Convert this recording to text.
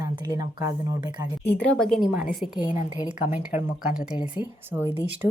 ಅಂತೇಳಿ ನಾವು ಕಾದು ನೋಡಬೇಕಾಗಿದೆ. ಇದರ ಬಗ್ಗೆ ನಿಮ್ಮ ಅನಿಸಿಕೆ ಏನಂತ ಹೇಳಿ ಕಮೆಂಟ್ಗಳ ಮುಖಾಂತರ ತಿಳಿಸಿ. ಸೊ ಇದಿಷ್ಟು.